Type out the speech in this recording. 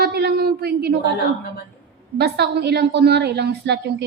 Lang naman po yung kinukuha ko. Mura lang naman. Basta kung ilang kunwari, ilang slot yung